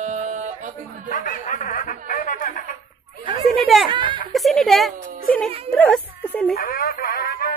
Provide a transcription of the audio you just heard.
Sini, Dek. Kesini, Dek. Sini, terus ke sini.